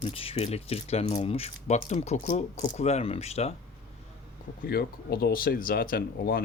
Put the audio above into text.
Müthiş bir elektriklenme olmuş. Baktım koku vermemiş daha. Koku yok. O da olsaydı zaten olağan.